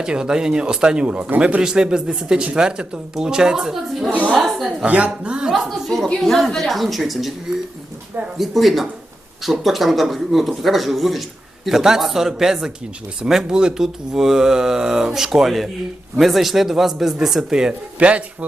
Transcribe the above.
Годині останній урок. Ми прийшли без 10 четвертя, то виходить. 15:45 закінчується. Значить, відповідно, щоб точно там, ну, тобто треба ж зустріч підготувати. 15:45 закінчилося. Ми були тут в школі. Ми зайшли до вас без 10. 5 хвилин.